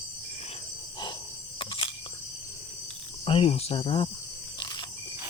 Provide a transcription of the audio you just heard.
Ay, ang sarap.